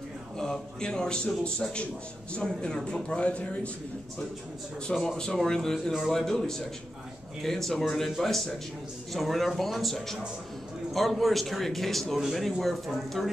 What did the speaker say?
In our civil sections, some in our proprietaries, but some are in our liability section, okay, and some are in the advice section, some are in our bond section. Our lawyers carry a caseload of anywhere from 30.